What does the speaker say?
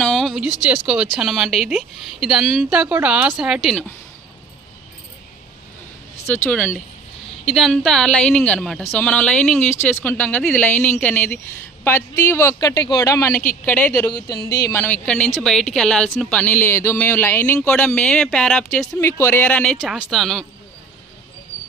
Use చేసుకోవచ్చు అనమాట. ఇదంతా కూడా సాటిన్. సో చూడండి, ఇదంతా లైనింగ్ అనమాట. సో మనం లైనింగ్ యూస్ చేసుకుంటాం కదా, ఇది లైనింగ్ అనేది ప్రతి ఒక్కటి కూడా మనకి ఇక్కడే దొరుకుతుంది. మనం ఇక్కడి నుంచి బయటికి వెళ్ళాల్సిన పని లేదు. మేము లైనింగ్ కూడా మేమే పేరప్ చేసి మీకు కొరియర్ అనేది చేస్తాను.